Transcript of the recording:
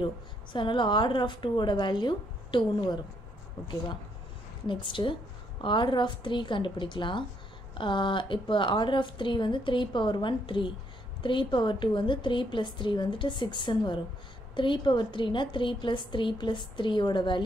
So அதனால் order of டூவோட value டூன்னு வரும். ஓகேவா? Next order of three கண்டுபிடிக்கலாம். இப்போ order of three வந்து 3 power 1 3, 3 power 2 வந்து 3 ப்ளஸ் 3 வந்துட்டு சிக்ஸ்ன்னு வரும். த்ரீ பவர் த்ரீனா 3 ப்ளஸ் 3 ப்ளஸ் த்ரீயோட வேல்யூ.